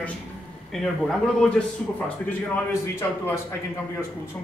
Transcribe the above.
In your board. I'm going to go just super fast because you can always reach out to us. I can come to your school. So.